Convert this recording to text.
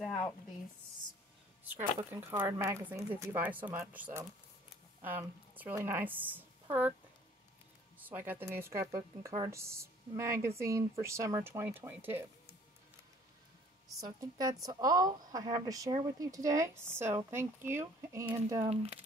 Out these scrapbook and card magazines if you buy so much. So it's really nice perk. So I got the new Scrapbook and Cards magazine for summer 2022. So I think that's all I have to share with you today. So thank you, and